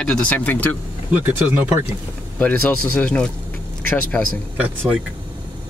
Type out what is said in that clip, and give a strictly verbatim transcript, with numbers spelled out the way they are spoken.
I did the same thing too. Look, it says no parking. But it also says no trespassing. That's like.